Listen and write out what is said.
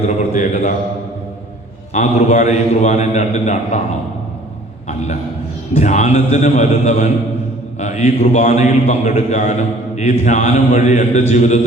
പ്രത്യേകത? ആ കുർബാന ഈ കുർബാനയും രണ്ടും രണ്ടാണോ? അല്ല. ധ്യാനത്തിന് വരുന്നവൻ ഈ കുർബാനയിൽ പങ്കെടുക്കാനും ഈ ധ്യാനം വഴി എന്റെ ജീവിതത്തിൽ